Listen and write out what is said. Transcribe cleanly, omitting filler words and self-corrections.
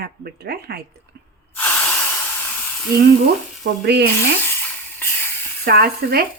ಹಾಕ್ಬಿಟ್ರೆ ಆಯಿತು. ಇಂಗು, ಕೊಬ್ಬರಿ ಎಣ್ಣೆ, ಸಾಸಿವೆ.